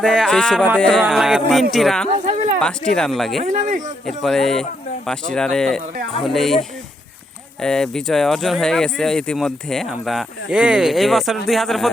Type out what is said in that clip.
সেই সুবাদে লাগে 3টি রান, 5টি রান লাগে। এরপরে 5টি রানে হলেই বিজয় অর্জন হয়ে গেছে ইতিমধ্যে। আমরা এই বছর 2000।